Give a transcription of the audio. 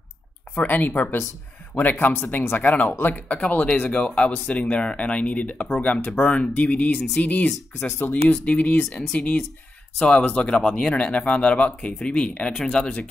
for any purpose when it comes to things like, I don't know, like a couple of days ago, I was sitting there and I needed a program to burn DVDs and CDs because I still use DVDs and CDs. So I was looking up on the internet and I found out about K3B. And it turns out there's a